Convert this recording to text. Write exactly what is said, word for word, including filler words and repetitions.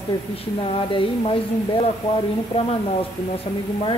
Master Fish na área aí, mais um belo aquário indo para Manaus, pro nosso amigo Marcelo.